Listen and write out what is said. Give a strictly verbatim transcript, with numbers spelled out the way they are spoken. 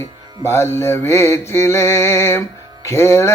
बाल्य वेचिले खेळ.